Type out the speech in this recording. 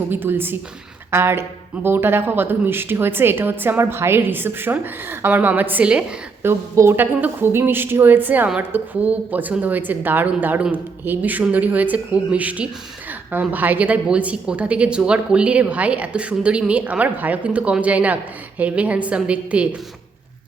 ছবি তুলছি। আর বউটা দেখো কত মিষ্টি হয়েছে। এটা হচ্ছে আমার ভাইয়ের রিসেপশন, আমার মামার ছেলে। তো বউটা কিন্তু খুবই মিষ্টি হয়েছে, আমার তো খুব পছন্দ হয়েছে, দারুণ দারুণ হেভি সুন্দরী হয়েছে, খুব মিষ্টি। ভাইকে তাই বলছি কোথা থেকে জোগাড় করলি রে ভাই এত সুন্দরী মেয়ে। আমার ভাইও কিন্তু কম যায় না, হেভি হ্যান্ডসাম দেখতে।